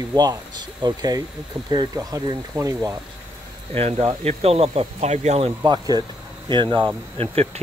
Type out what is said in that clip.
Watts, okay, compared to 120 watts. And it filled up a 5-gallon bucket in 15